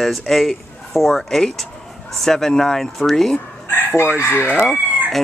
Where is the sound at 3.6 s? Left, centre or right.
Left.